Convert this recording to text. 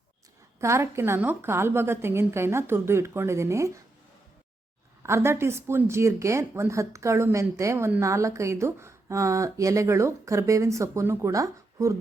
ಖಾರಕ್ಕೆ ನಾನು ಕಾಲು ಭಾಗ ತೆಂಗಿನಕಾಯಿನ ತುರಿದು ಇಟ್ಕೊಂಡಿದ್ದೀನಿ. ಅರ್ಧ ಟೀ ಸ್ಪೂನ್ ಜೀರಿಗೆ, ಒಂದು 10 ಕಾಳು ಮೆಂತೆ, ಒಂದು 4-5 ಎಲೆಗಳು ಕರಿಬೇವಿನ ಸೊಪ್ಪನ್ನು ಕೂಡ ಹುರಿದು.